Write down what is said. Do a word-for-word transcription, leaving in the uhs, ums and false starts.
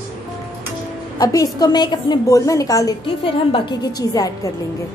अभी इसको मैं एक अपने बोल में निकाल देती हूँ, फिर हम बाकी की चीज़ें ऐड कर लेंगे।